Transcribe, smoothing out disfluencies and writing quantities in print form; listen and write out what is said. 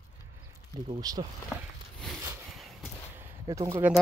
Hindi ko gusto. Itong kaganda.